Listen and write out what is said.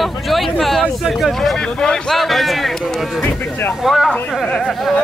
Joint first. Well.